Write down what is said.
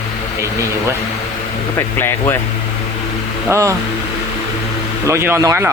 ไอ้นี่เว้ย มันก็แปลกๆเว้ย เออ ลงจะนอนตรงนั้นเหรอ